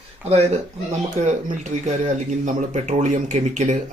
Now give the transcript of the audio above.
അതായത് നമുക്ക് മിലിറ്ററിക്കാർ അല്ലെങ്കിൽ നമ്മൾ പെട്രോളിയം, കെമിക്കൽ.